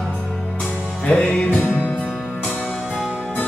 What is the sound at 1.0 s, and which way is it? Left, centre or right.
Music, left.